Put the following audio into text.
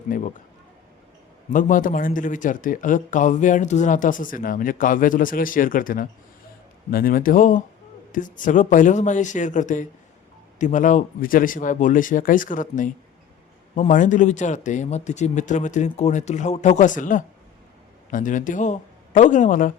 नाही बघ. मग मग आता मानंदीला विचारते, अगं काव्य आणि तुझं नातं असंच आहे ना, म्हणजे काव्य तुला सगळं शेअर करते ना? नंदिनी म्हणते, हो, ती सगळं पहिल्यापासून माझ्या शेअर करते, ती मला विचारल्याशिवाय बोलल्याशिवाय काहीच करत नाही. मग मानंदीला विचारते, मग तिची मित्रमैत्रीण कोण आहे तुला ठाऊक असेल ना? नंदिनी म्हणते, हो ठाऊक आहे ना मला.